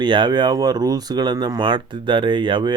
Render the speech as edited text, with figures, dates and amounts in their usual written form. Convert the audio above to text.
ಯಾವ್ಯಾವ ರೂಲ್ಸ್ಗಳನ್ನು ಮಾಡ್ತಿದ್ದಾರೆ, ಯಾವ.